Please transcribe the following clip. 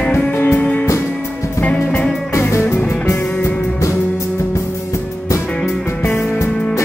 (no speech)